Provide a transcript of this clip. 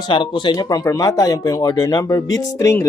Shoutout po sa inyo from Fermata. Yan po yung order number, Beat String.